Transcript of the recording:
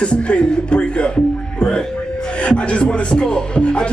Anticipated the breakup. Right. I just wanna score. I